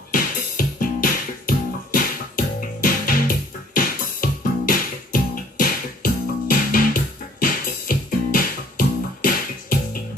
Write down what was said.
(no speech)